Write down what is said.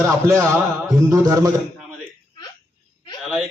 तर आपल्या हिंदू धर्मग्रंथामध्ये त्याला एक.